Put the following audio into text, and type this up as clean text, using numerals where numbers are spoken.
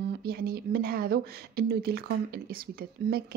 يعني من هذو انه يدير لكم الاسوداد. ما.